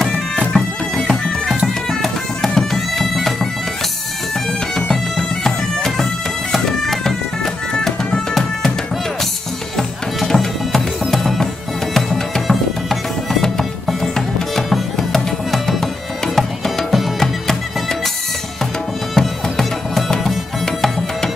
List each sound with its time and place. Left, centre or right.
0.4 s bagpipes: centre
1.1 s bagpipes: centre
4.7 s bagpipes: centre
9.8 s music: centre
19.1 s music: centre